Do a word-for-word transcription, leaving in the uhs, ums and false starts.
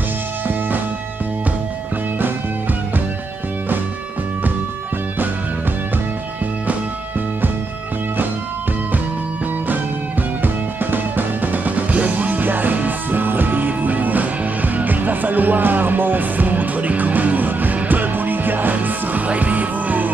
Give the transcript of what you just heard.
Debout hooligans, réveillez-vous. Il va falloir m'en foutre des coups. Debout hooligans, réveillez-vous.